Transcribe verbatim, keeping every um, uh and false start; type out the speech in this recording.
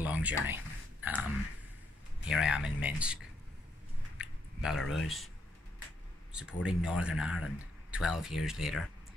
Long journey. Um, here I am in Minsk, Belarus, supporting Northern Ireland twelve years later.